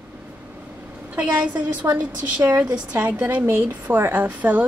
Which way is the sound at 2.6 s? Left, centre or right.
Centre.